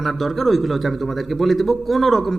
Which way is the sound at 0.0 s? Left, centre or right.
Centre.